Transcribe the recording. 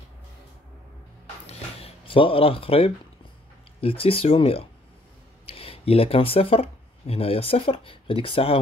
فراه قريب ل 900. الا كان صفر هنايا صفر، فديك الساعة.